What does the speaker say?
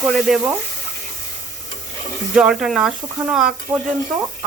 করে দেব। জলটা না শুকানো আগ পর্যন্ত।